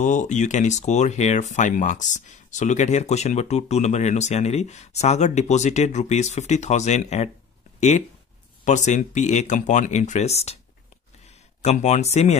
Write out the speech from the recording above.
So you can score here 5 marks. So look at here question number 2, 2 number हेर्नुहोस् यहाँनिर। Sagar deposited rupees 50,000 at 8% PA compound interest, compound semi.